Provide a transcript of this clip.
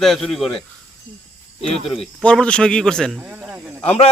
চুরি করে, এই হতে। পরবর্তী সময় কি করছেন? আমরা।